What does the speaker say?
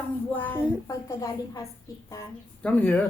Buwan pagkagaling hospital. Come here.